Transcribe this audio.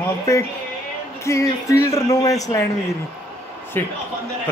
वहाँ पे कि fielder no man's land में गिरी। शिट।